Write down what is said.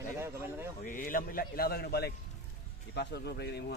Kayo, gamay lang kayo. Okay, ilabay na balik. Ipasok ko pre imo.